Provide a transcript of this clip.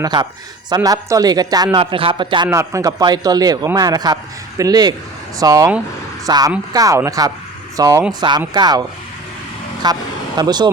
นะครับสำหรับตัวเลขอาจารย์น็อตนะครับอาจารย์น็อตเพิ่นก็ปล่อยตัวเลขออกมานะครับ เป็นเลข 239 นะครับ 239 ครับท่านผู้ชม